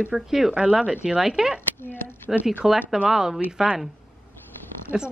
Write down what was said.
Super cute. I love it. Do you like it? Yeah. If you collect them all, it'll be fun.